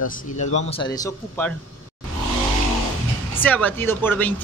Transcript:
Y las vamos a desocupar. Se ha batido por 20.